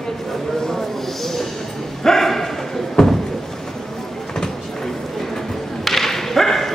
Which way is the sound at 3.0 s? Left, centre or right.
Centre.